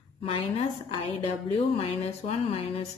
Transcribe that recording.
Minus iw minus 1 minus.